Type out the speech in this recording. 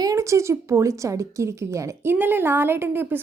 രേണു ചേച്ചി പൊളിച്ചടുക്കിയിരിക്കുകയാണ്. ഇന്നലെ ലാലേട്ടന്റെ.